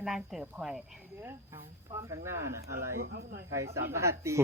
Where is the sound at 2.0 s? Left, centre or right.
Right.